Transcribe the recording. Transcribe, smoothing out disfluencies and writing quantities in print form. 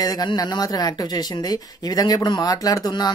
కానీ నన్ను మాత్రం యాక్టివ్ చేసింది. ఈ విధంగా ఇప్పుడు మాట్లాడుతున్నా.